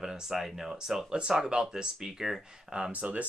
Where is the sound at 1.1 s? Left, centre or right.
Right.